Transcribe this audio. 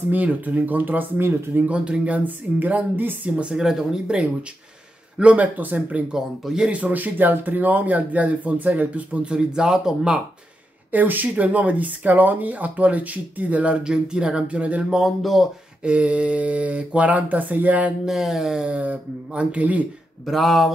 Minute, un incontro last minute, un incontro in grandissimo segreto con Ibrahimovic, lo metto sempre in conto. Ieri sono usciti altri nomi, al di là del Fonseca, il più sponsorizzato, ma è uscito il nome di Scaloni, attuale CT dell'Argentina, campione del mondo, 46enne, anche lì bravo.